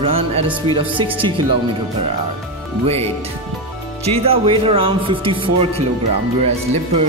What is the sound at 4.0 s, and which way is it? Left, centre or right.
Speech, centre.